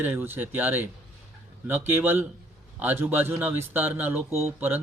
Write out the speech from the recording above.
રહ્યું છે, ત્યારે ન કેવલ આજુબાજુના વિસ્તારના લોકો પરંતુ